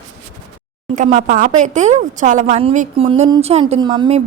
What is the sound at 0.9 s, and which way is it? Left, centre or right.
Speech, right.